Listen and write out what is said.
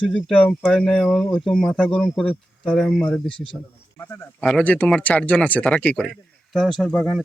সুযোগটা পাই নাই, আমার হয়তো মাথা গরম করে তারা আমি মারে দিছি স্যার। আরো যে তোমার চারজন আছে তারা কি করে? তারা স্যার বাগানে।